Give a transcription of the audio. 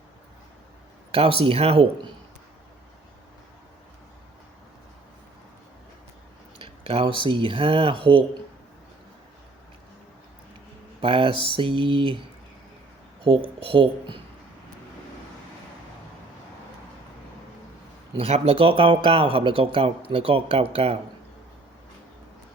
9456 9456 8466นะครับแล้วก็99ครับแล้วก็9แล้วก็99